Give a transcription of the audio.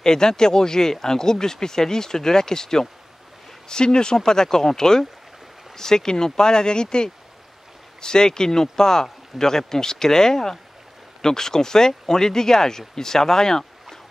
Est d'interroger un groupe de spécialistes de la question. S'ils ne sont pas d'accord entre eux, c'est qu'ils n'ont pas la vérité. C'est qu'ils n'ont pas de réponse claire. Donc ce qu'on fait, on les dégage, ils ne servent à rien.